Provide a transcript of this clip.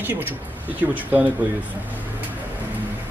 2,5. 2,5 tane koyuyorsun.